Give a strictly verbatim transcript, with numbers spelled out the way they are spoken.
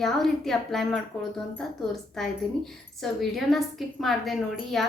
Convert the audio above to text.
ಯಾವ ರೀತಿ ಅಪ್ಲೈ ಮಾಡ್ಕೊಳ್ಳೋದು ಅಂತ ತೋರಿಸ್ತಾ ಇದ್ದೀನಿ. ಸೊ ವಿಡಿಯೋನ ಸ್ಕಿಪ್ ಮಾಡದೆ ನೋಡಿ. ಯಾಕೆ.